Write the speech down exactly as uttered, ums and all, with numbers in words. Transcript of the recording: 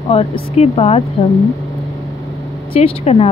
और उसके बाद हम चेस्ट का नाप।